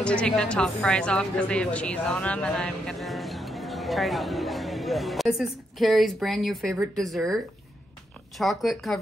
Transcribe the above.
To take the top fries off because they have cheese on them, and I'm gonna try to eat. This is Carrie's brand new favorite dessert. Chocolate covered.